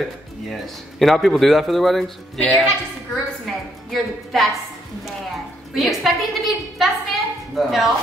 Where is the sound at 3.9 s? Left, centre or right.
Centre.